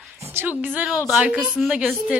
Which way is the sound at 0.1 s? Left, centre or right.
Right.